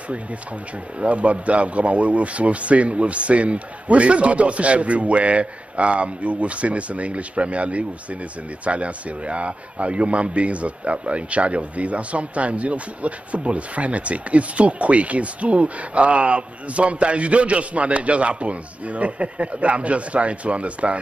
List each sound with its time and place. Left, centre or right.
0.9 s speech: right